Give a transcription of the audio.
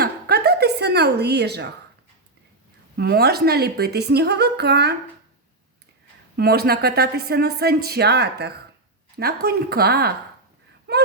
Кататися на лижах. Можна ліпити сніговика. Можна кататися на санчатах, на коньках.